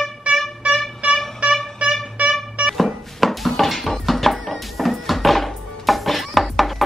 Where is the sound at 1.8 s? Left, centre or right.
Right.